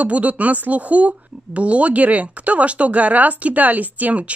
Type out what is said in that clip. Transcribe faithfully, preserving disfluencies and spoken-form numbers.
Будут на слуху блогеры, кто во что горазд, кидались тем,